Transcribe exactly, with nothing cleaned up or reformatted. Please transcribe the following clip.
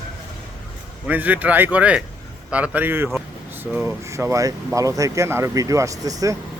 উনি যদি ট্রাই করে তাড়াতাড়ি। সো সবাই ভালো থাকেন, আরও ভিডিও আসতেছে।